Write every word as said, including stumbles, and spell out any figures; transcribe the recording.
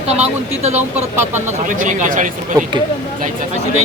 मागून तिथं जाऊन परत पाच पन्नास रुपये चाळीस रुपये ओके. जायचं. अशी.